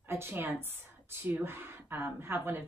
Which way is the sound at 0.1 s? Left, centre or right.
Right.